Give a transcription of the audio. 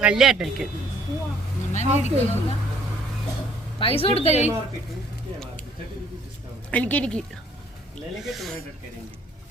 നല്ല എനിക്ക്. പൈസ കൊടുത്തേ. എനിക്ക്. 200 करेंगे.